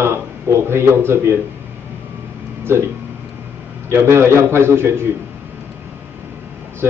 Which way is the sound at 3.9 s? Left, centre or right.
Right.